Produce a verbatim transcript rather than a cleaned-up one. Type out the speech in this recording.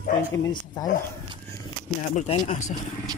twenty minutes na tayo. Hinahabol tayo ng aso.